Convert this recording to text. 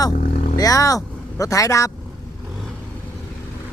เดี๋ยว รถไถดับ